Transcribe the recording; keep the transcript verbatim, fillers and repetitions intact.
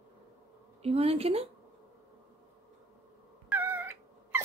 이번엔 걔는?